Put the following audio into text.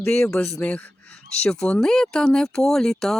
Без них, щоб вони та не політали.